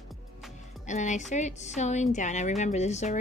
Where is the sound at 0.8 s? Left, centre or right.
Left.